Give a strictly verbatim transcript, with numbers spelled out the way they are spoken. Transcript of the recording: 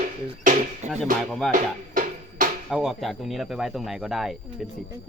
คือคือน่าจะหมายความว่าจะเอาออกจากตรงนี้แล้วไปไว้ตรงไหนก็ได้เป็นสิทธิ์